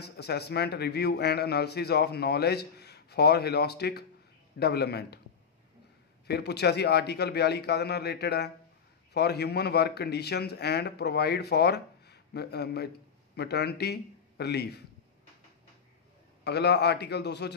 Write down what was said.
Assessment, review and analysis of knowledge for holistic development. فیر پچھیا سی، article 42 کاہدے نال related ہے؟ For human work conditions and provide for maternity relief. اگلا article 200۔